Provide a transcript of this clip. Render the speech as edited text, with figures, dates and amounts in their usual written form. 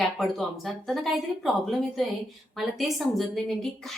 पडतो आमचा. तर ना काहीतरी प्रॉब्लेम येतोय, मला ते समजत नाही नेमकी काय.